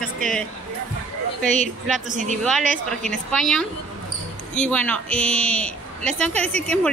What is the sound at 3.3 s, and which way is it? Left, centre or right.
A woman's voice, centre.